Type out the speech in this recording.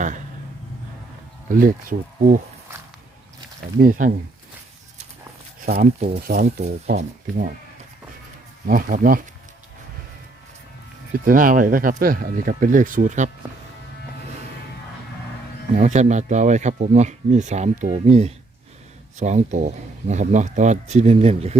เลขสูตรปู มีทั้ง สามตัวสองตัวพร้อมพี่น้อง เนาะครับเนาะ พิจารณาไว้นะครับเด้ออันนี้ก็เป็นเลขสูตรครับ เดี๋ยวแคปหน้าจอไว้ครับผมเนาะมีสามตัวมี สองตัวนะครับเนาะแต่ว่าที่เน้นๆก็คือ